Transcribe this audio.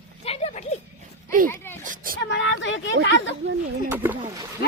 Side પટલી. એ મને હાલ તો એક એક હાલ તો.